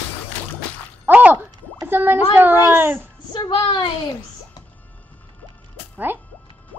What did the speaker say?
Oh! Someone is still alive! Survives! What?